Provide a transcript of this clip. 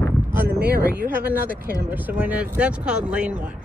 On the mirror, you have another camera. So when that's called LaneWatch.